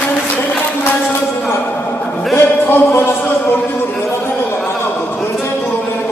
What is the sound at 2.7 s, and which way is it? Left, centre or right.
Music, left.